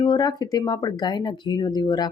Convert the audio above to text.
દીવો રાખી તેમાં આપણે ગાયના ઘીનો દીવો રાખવો.